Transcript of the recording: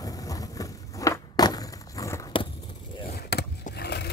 Yeah.